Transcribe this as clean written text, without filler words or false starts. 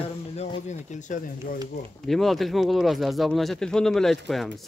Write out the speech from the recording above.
Million ozgina kelishadigan joyi bor. Bemalol telefon qilaverasizlar, aziz obunachilar, telefon nomerini aytib qo'yamiz.